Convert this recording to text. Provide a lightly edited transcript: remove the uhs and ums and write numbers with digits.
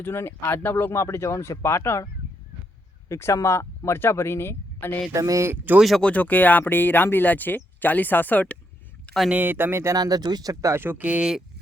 અર્જુન અને આજના બ્લોગમાં આપણે જવાનું છે પાટણ રિક્ષામાં મરચાં ભરીને. અને તમે જોઈ શકો છો કે આ આપણી રામલીલા છે 4066 અને તમે તેના અંદર જોઈ શકતા હશો કે.